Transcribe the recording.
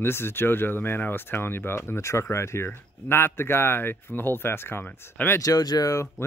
This is JoJo, the man I was telling you about in the truck ride here. Not the guy from the Holdfast comments. I met JoJo.